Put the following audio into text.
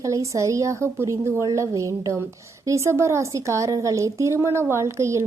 சரியாக புரிந்து கொள்ள வேண்டும். ரிஷபராசிக்காரர்களே, திருமண வாழ்க்கையில்